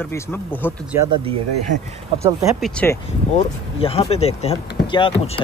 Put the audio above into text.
भी इसमें बहुत ज़्यादा दिए गए हैं। अब चलते हैं पीछे और यहाँ पे देखते हैं क्या कुछ है।